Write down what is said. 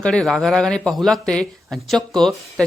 कडे रागारागाने पाहू लागते आणि चक्क.